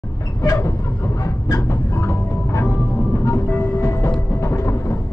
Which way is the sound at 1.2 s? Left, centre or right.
Left.